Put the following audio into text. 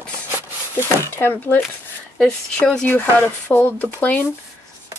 Different templates. This shows you how to fold the plane.